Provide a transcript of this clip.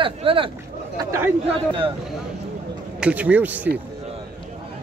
360.